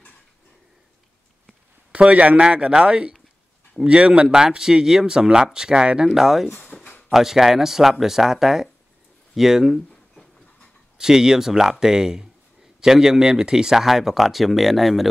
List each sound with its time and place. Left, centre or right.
1.9 s a man's voice: right
6.0 s speech: centre
6.7 s a sound: centre
7.1 s speech: centre
11.0 s speech: centre